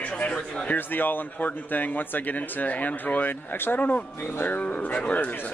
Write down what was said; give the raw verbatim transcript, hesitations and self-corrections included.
Here's the all-important thing. Once I get into Android, actually I don't know, there, where is it?